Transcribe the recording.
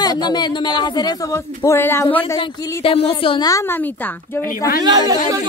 No me hagas hacer eso vos. Por el amor de tranquilita. Te emocionás, mamita. Yo bien tranquila.